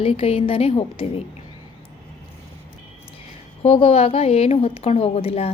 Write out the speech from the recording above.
ಖಾಲಿ ಕೈಯಿಂದನೇ ಹೋಗ್ತೀವಿ. ಹೋಗುವಾಗ ಏನು ಹೊತ್ಕೊಂಡು ಹೋಗೋದಿಲ್ಲ.